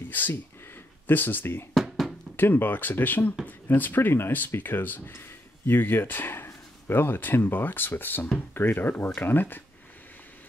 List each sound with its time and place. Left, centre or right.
0.1 s speech: left
1.7 s music: centre
2.3 s speech: left